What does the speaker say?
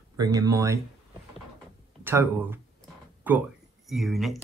Bringing my total grot unit.